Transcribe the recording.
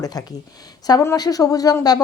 থাকি। শ্রাবণ মাসে সবুজ রং ব্যবহার।